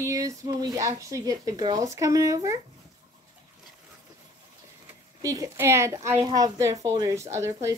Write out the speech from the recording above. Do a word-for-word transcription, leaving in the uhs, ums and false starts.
Use when we actually get the girls coming over. Bec- and I have their folders other places.